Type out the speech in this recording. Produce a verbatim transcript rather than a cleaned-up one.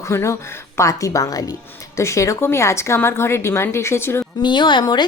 কখনো পাতি বাঙালি। তো সেরকমই আজকে আমার ঘরে ডিমান্ড এসেছিল মিও অ্যামোরে।